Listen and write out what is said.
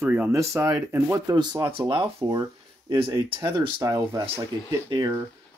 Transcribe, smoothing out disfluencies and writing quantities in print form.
3 on this side. And what those slots allow for is a tether style vest, like a Hit Air.